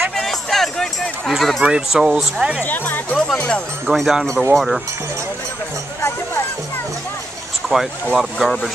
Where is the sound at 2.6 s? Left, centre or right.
Left.